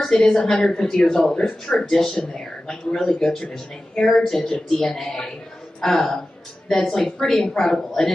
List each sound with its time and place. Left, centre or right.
0.0 s a woman's voice: centre